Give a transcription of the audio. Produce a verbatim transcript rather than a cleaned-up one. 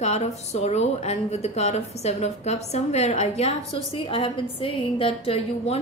Card of Sorrow and with the card of Seven of Cups somewhere. I, yeah, so see, I have been saying that uh, you want.